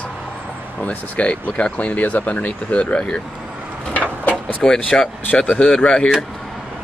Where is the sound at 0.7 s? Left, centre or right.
Left.